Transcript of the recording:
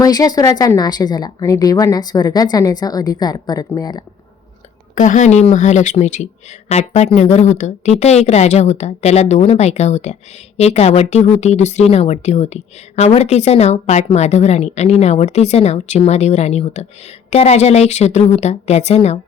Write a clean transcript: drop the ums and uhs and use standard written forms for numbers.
महिषासुराचा नाश झाला आणि देवांना स्वर्गात जाण्याचा अधिकार परत मिळाला. कहाणी महालक्ष्मीची. आटपाट नगर होतं. तिथं एक राजा होता. त्याला दोन बायका होत्या. एक आवडती होती, दुसरी नावडती होती. आवडतीचं नाव पाट माधवराणी आणि नावडतीचं नाव चिमादेव राणी होतं. त्या राजाला एक शत्रू होता, त्याचं नाव